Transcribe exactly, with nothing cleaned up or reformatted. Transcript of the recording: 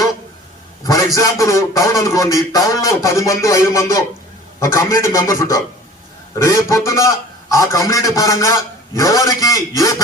For example town అనుకోండి, town లో పది మందో ఐదు మందో కమ్యూనిటీ మెంబర్స్ ఉంటారు. రేపొద్దున ఆ కమ్యూనిటీ పరంగా ఎవరికి ఏ.